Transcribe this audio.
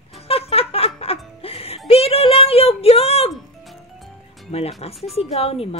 Biro lang, Yugyog! Malakas na sigaw ni